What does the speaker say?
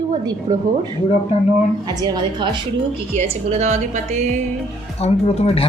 শুভ দ্বীপ্রহর। Good afternoon. আজকে আমাদের খাওয়া শুরু। কি কি আছে বলে দাও আগে পাতে। আমি প্রথমে।